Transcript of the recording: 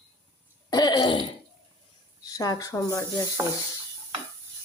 শাক সম্বার দেওয়া শেষ।